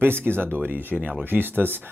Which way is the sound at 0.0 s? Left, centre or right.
Right.